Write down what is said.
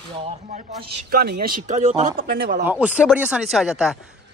यार हमारे पास शिक्का नहीं है, शिक्का जो होता है ना पकड़ने वाला, हाँ, उससे बड़ी आसानी से आ जाता है।